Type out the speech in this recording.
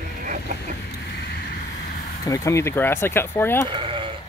Can I come eat the grass I cut for you?